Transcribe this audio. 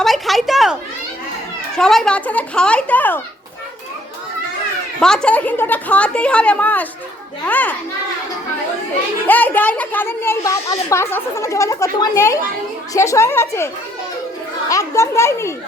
সবাই খাই তো? সবাই বাচ্চাদের খাওয়াই তো? বাচ্চাদের কিন্তু ওটা খাওয়াতেই হবে মাস। হ্যাঁ, এই দেয় না, কাদের নেই? বাস আসার সঙ্গে যোগাযোগ কর। তোমার নেই? শেষ হয়ে গেছে, একদম দেয়নি।